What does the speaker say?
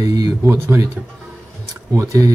И вот, смотрите. Вот, я